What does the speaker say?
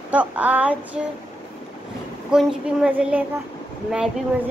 तो आज कुंज भी मज़े लेगा, मैं भी मज़े।